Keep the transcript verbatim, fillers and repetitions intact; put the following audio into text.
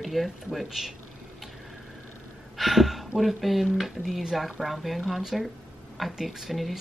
Which would have been the Zac Brown Band concert at the Xfinity.